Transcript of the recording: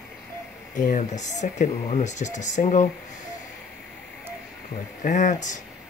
And the second one is just a single, like that.